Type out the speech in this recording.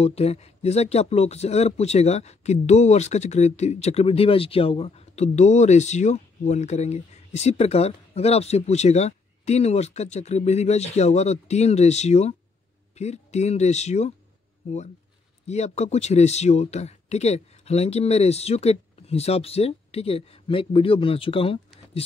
होते हैं। जैसा कि आप लोग से अगर पूछेगा कि 2 वर्ष का चक्रवृद्धि ब्याज क्या होगा तो 2:1 करेंगे। इसी प्रकार अगर आपसे पूछेगा 3 वर्ष का चक्रवृद्धि ब्याज क्या होगा तो 3 रेशियो फिर 3:1, ये आपका कुछ रेशियो होता है, ठीक है। हालांकि मैं रेशियो के हिसाब से, ठीक है, मैं एक वीडियो बना चुका हूँ।